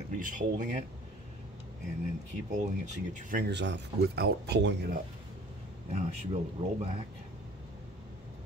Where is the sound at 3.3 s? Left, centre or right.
Right.